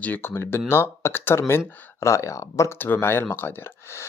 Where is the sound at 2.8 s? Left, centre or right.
Left.